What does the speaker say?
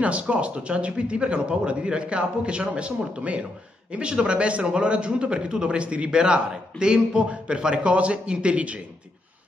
Nascosto ChatGPT perché hanno paura di dire al capo che ci hanno messo molto meno. E invece dovrebbe essere un valore aggiunto, perché tu dovresti liberare tempo per fare cose intelligenti.